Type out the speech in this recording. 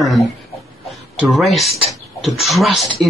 To rest, to trust in.